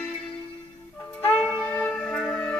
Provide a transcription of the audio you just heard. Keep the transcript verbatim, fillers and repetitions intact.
(no speech)